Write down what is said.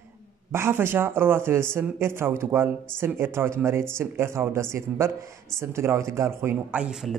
ብሓፈሻ ሮራ ትብል ስም ኤርትራዊት ጓል፣ ስም ኤርትራዊት መሬት፣ ስም ኤርትራዊ ደሴት እምበር ስም ትግራዊት ጋል ኮይኑ ኣይፈልጥን።